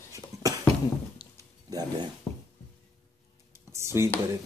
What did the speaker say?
Goddamn. Sweet, but it